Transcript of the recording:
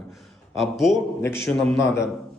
Або, якщо нам треба.